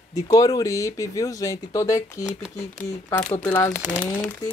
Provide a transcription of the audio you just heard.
De Coruripe, viu, gente? Toda a equipe que passou pela gente.